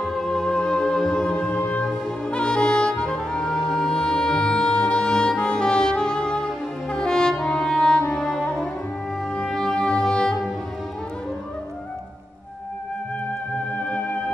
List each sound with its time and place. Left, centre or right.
0.0 s music: centre
13.7 s music: centre